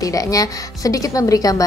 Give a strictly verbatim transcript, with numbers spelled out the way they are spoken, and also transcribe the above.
Setidaknya sedikit memberi gambaran.